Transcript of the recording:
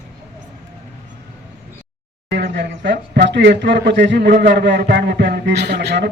చేయడం జరిగింది sir. First earth work వచ్చేసి 366.38 కిలోమీటర్ల గాను.